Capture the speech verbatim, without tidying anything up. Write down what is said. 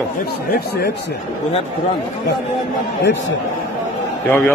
Hepsi, hepsi, hepsi. Bu hep Kur'an. Bak, hepsi. Ya.